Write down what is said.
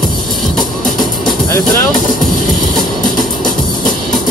Anything else?